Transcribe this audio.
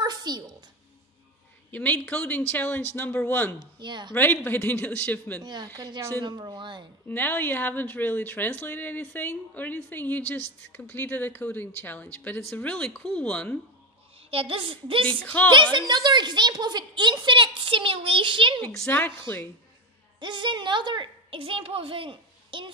Field. You made coding challenge number 1. Yeah. Right? By Daniel Shiffman. Yeah, coding challenge number 1. Now you haven't really translated anything or anything. You just completed a coding challenge. But it's a really cool one. Yeah, this is another example of an infinite simulation. Exactly. This is another example of an